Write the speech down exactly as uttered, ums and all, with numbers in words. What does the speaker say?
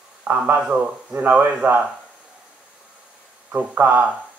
Ambazo zinaweza tuka.